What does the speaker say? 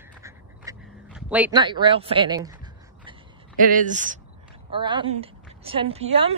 Late night railfanning. It is around 10 p.m.